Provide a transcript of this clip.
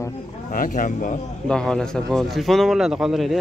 Ha, kam bor. Xudo xohlasa bo'ldi. Telefon nomerlarini qoldiraylik.